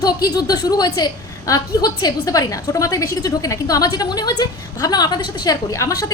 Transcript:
কি যুদ্ধ শুরু হয়েছে, কি হচ্ছে বুঝতে পারি না, ছোটো মাথায় বেশি কিছু ঢোকে না, কিন্তু আমার যেটা মনে হয়েছে ভাবলাম আপনাদের সাথে শেয়ার করি। আমার সাথে।